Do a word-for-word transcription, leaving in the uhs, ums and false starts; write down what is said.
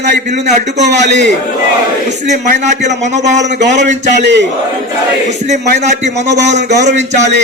ఈ బిల్లుని అడ్డుకోవాలి. ముస్లిం మైనార్టీల మనోభావాలను గౌరవించాలి. ముస్లిం మైనార్టీ మనోభావాలను గౌరవించాలి.